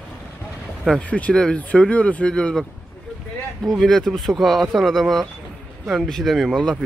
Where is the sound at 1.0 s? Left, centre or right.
Centre.